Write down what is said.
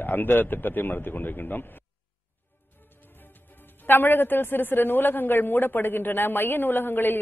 அந்த திட்டத்தையும் நடத்தி கொண்டிருக்கின்றோம். தமிழகத்தில் சிறு சிறு நூலகங்கள் மூடப்படுகின்றன. மைய நூலகங்களில்.